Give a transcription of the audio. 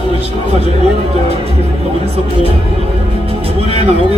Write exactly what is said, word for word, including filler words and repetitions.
실어가지고 이제 운동을 했었고, 이번에 나오게.